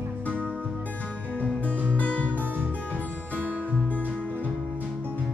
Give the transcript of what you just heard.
(no speech)